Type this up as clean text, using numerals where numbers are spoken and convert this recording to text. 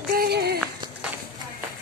गए।